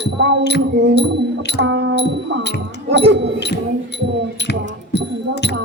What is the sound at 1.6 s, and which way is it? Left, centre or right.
Music, right.